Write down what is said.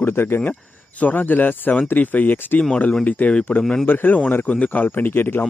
கொடுத்துருக்குங்க. ஸ்வராஜில் 735 XT model வண்டி தேவைப்படும் நண்பர்கள் ஓனருக்கு வந்து கால் பண்ணி கேட்டுக்கலாம்.